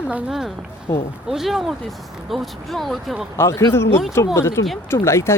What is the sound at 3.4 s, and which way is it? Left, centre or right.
Speech, left.